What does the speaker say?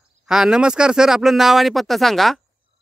हां, नमस्कार सर, आपलं नाव आणि पत्ता सांगा.